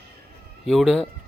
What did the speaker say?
एवढं.